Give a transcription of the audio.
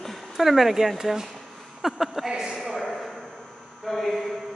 Put him in again, Tim. Angus, over. Go, Eve.